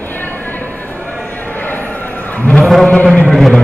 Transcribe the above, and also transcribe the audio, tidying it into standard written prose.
На втором татами победу.